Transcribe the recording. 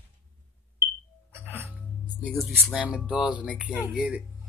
Niggas be slamming doors when they can't get it.